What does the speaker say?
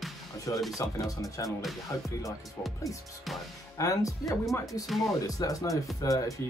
I'm sure there'll be something else on the channel that you hopefully like as well. Please subscribe. And yeah, we might do some more of this. Let us know if you